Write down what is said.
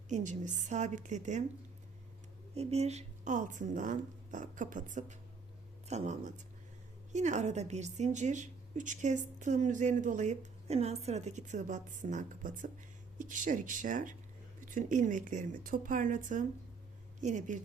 İncimi sabitledim ve bir altından daha kapatıp tamamladım. Yine arada bir zincir, 3 kez tığımın üzerine dolayıp hemen sıradaki tığ battısından kapatıp ikişer ikişer bütün ilmeklerimi toparladım. Yine bir